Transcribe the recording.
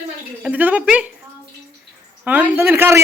എന്നിട്ട് പപ്പി? ആ, എന്താ നിനക്കറിയാം?